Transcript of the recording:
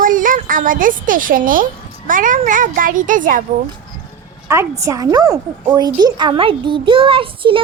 বললাম আমাদের স্টেশনে, এবার আমরা গাড়িতে যাব। আর জানো, ওই দিন আমার দিদিও আসছিল।